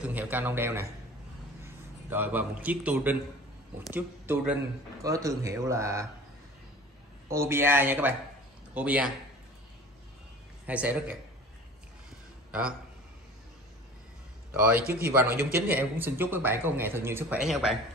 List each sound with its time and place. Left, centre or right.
0.0 s a man's voice: centre
7.2 s speech: centre
10.7 s speech: centre
12.4 s a sound: centre
14.5 s a man's voice: centre
14.8 s speech: right
15.0 s speech: centre